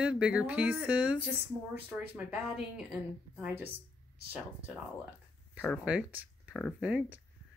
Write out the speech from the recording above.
Bigger pieces. Just more storage, my batting, and I just shelved it all up. Perfect. Perfect.